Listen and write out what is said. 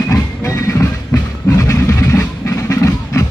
No.